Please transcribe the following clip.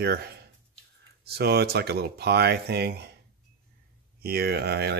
Here. So it's like a little pie thing. And I